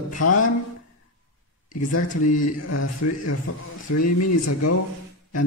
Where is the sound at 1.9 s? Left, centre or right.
Left.